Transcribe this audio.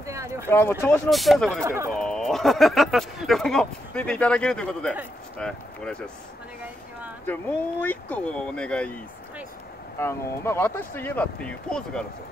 あ、もう調子乗っちゃうぞ、これ言ってると。でももう出ていただけるということで、はい、お願いします。お願いします。じゃあもう一個お願いいいですか。はい。まあ私といえばっていうポーズがあるんですよ。